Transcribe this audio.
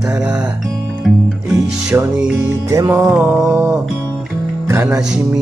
たら一緒にいても悲しみ。